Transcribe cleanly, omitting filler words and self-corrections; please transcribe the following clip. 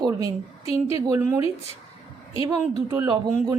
করবেন। 3টে গোলমরিচ এবং 2টো লবঙ্গ।